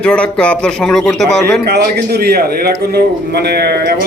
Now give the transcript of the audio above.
জোড়া আপনার সংগ্রহ করতে পারবেন। কালার কিন্তু রিয়ার, এরা কোনো মানে।